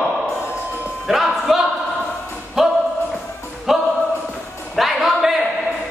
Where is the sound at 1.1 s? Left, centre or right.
Centre.